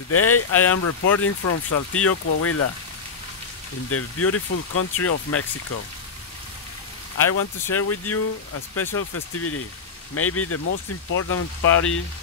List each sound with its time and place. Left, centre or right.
0.1 s speech: left
3.9 s speech: left
7.2 s speech: left